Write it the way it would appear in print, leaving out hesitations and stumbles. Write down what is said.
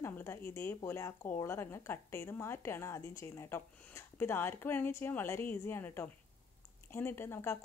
നമ്മളിതാ ഇതേപോലെ ആ കോളർ അങ്ങ് കട്ട് ചെയ്ത് മാറ്റുകയാണ് ആദ്യം ചെയ്യുന്നത് കേട്ടോ. അപ്പോൾ ഇത് ആർക്ക് വേണമെങ്കിൽ ചെയ്യാൻ വളരെ ഈസിയാണ് കേട്ടോ. എന്നിട്ട് നമുക്ക് ആ